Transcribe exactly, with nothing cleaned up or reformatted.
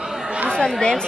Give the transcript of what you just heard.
Do some dance.